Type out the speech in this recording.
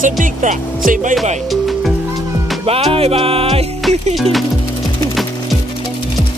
A big truck. Say bye-bye. Bye-bye.